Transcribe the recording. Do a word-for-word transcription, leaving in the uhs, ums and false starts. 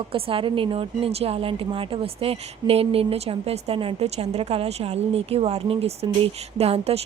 ఒక్కసారి నీ నోటి నుంచి అలాంటి మాట వస్తే నేను నిన్ను చంపేస్తానంటూ చంద్రకళ శాలినికి వార్నింగ్ ఇస్తుంది. దాంతో.